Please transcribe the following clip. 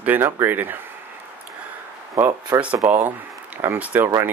Been upgraded. Well, first of all, I'm still running.